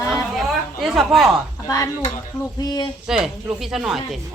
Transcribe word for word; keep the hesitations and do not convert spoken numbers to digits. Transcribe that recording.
เดี๋ยวสะพ่อ บ้านลูกลูกพี่ เต้ลูกพี่ซะหน่อยเต้